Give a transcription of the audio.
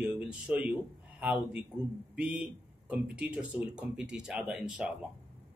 Will show you how the Group B competitors will compete each other, inshallah.